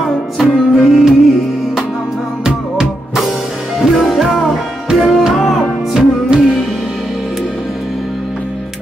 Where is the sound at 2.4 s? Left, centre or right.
Centre.